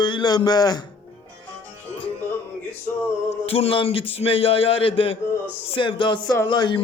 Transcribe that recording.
Söyleme. Turnam git sana. Turnam gitme ya yarede. Sevda salayım.